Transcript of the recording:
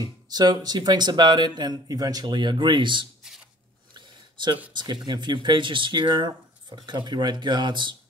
So she thinks about it and eventually agrees. So skipping a few pages here for the copyright gods.